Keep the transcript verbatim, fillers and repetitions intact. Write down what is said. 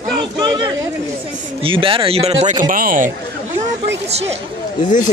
You better. You better break a bone. I'm not breaking shit. Is this